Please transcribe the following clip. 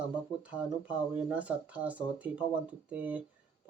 Sabbabuddhānubhāvena sadā sotthī bhavantu te.